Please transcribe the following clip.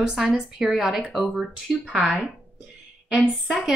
Cosine is periodic over 2 pi. And second,